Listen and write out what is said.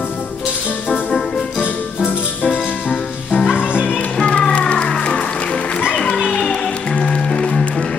カシシでした。最後です。